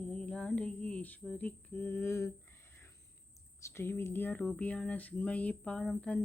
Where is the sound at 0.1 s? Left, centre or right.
Centre.